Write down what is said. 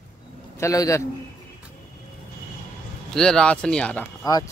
चलो इधर, तुझे रास नहीं आ रहा आज।